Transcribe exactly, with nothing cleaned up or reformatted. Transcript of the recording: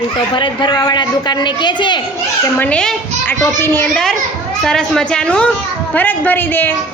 તો ભરત ભરવાવાળા દુકાનને કહે છે કે મને આ ટોપીની અંદર સરસ મજાનું ભરત ભરી દે.